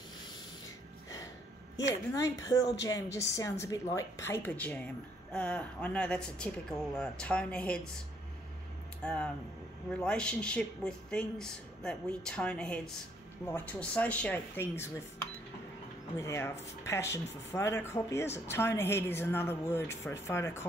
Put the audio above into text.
Yeah, the name Pearl Jam just sounds a bit like paper jam. I know that's a typical tonerhead's relationship with things, that we tonerheads like to associate things with our passion for photocopiers. A tonerhead is another word for a